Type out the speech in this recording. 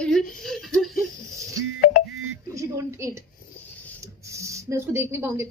Khushi, don't eat. मैं उसको देख नहीं पाऊंगी।